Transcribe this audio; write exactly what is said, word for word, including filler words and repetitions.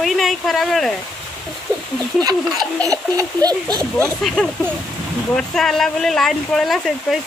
ନାହିଁ ଖରାବେଳେ। ବର୍ଷା ବର୍ଷା ହେଲା ବୋଲି ଲାଇନ୍ ପଳେଇଲା, ସେଥିପାଇଁ।